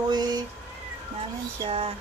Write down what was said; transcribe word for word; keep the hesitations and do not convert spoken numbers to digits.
Uwi namin siya.